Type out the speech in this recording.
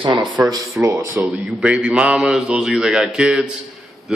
On the first floor. So you baby mamas, those of you that got kids, this